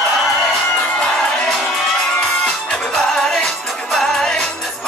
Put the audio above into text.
Everybody, look your body.